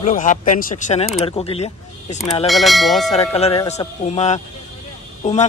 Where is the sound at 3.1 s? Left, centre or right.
Centre.